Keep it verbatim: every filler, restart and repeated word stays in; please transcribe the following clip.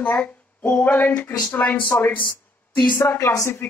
है covalent crystalline solids, तीसरा classification.